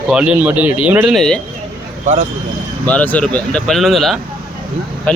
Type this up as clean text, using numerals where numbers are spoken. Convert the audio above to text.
క్వాలిటీని బట్టి రేటు. ఏం రేట్ అనేది? 1200 రూపాయలు. 1200 రూపాయలు అంటే 1200?